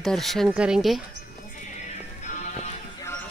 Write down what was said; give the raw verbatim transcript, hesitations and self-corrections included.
दर्शन करेंगे।